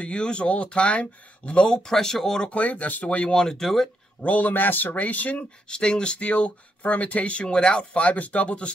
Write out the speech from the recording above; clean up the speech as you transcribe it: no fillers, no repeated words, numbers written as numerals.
Use all the time. Low pressure autoclave, that's the way you want to do it. Roller maceration, stainless steel fermentation without, fibers double the